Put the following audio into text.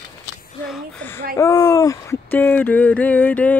I need some bright. Oh, do, do, do, do.